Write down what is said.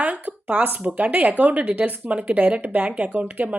Bank passbook అంటే account details మనకి direct bank అకౌంట్కే.